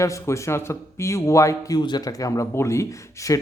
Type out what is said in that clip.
Question অর্থাৎ PYQ যেটাকে আমরা বলি, সেটা।